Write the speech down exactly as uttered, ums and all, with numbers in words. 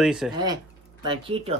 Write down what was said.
Dice. Eh, Panchito.